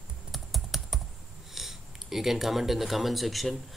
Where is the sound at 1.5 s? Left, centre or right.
Centre.